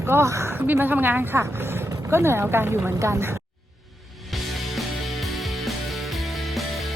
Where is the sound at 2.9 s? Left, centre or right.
Right.